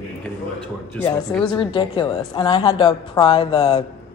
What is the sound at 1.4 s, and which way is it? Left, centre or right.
A woman's voice, centre.